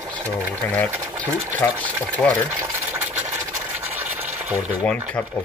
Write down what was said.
So we're gonna add 2 cups of water for the 1 cup of